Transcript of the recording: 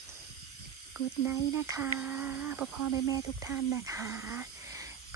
Good night นะคะพ่อพ่อแม่แม่ทุกท่านนะคะ